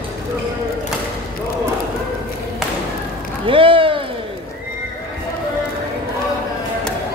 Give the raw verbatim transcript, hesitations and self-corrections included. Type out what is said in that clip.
Yeah!